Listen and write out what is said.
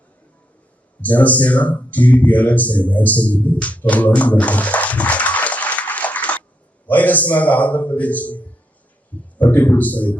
Janasena TDP alliance అనే vaccine ఉంది. త్వరలోనే వైరస్ లాగా ఆంధ్రప్రదేశ్ పట్టి పిలుస్తుంది.